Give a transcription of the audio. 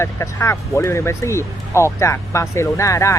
กระชากหัวเลโอเนลเมสซี่ออกจากบาร์เซโลนาได้